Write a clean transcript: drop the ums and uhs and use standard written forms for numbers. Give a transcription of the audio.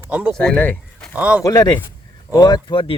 อ๋อ บ่ขุด ใส่เลย อ๋อ ขุดแล้วดิ เพราะว่าดิน